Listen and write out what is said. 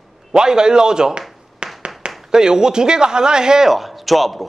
Y가 1 나오죠. 그러니까 요거 두 개가 하나의 해예요. 조합으로.